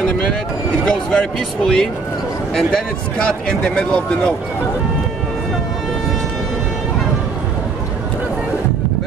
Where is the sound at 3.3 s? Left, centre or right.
Centre.